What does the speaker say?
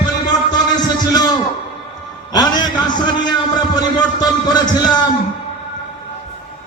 পরিবর্তন এসেছিল, অনেক আশা নিয়ে আমরা পরিবর্তন করেছিলাম।